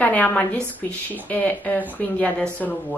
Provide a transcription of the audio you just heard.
Cane ama gli squishy e quindi adesso lo vuole.